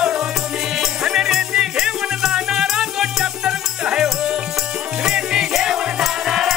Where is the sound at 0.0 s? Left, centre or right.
Centre.